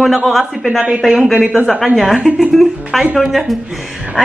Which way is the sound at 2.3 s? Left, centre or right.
Centre.